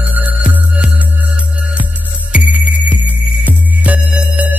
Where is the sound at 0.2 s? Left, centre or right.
Right.